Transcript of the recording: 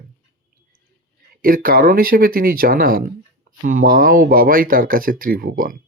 এর কারণ হিসেবে তিনি জানান, মা ও বাবাই তার কাছে ত্রিভুবন।